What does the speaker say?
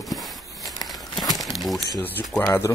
Buchas de quadro.